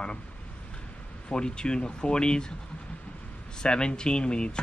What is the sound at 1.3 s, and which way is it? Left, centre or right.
Speech, left.